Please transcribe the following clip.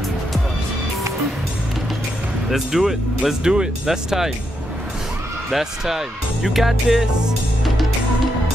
Let's do it. Let's do it. That's time. That's time. You got this.